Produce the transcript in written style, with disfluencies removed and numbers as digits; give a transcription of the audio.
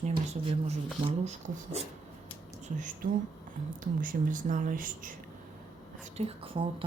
Zaczniemy sobie może od maluszków. Coś tu. Tu musimy znaleźć w tych kwotach.